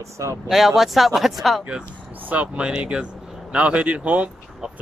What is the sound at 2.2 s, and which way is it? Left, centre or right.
Speech, right.